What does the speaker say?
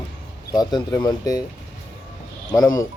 స్వాతంత్ర్యం అంటే మనము.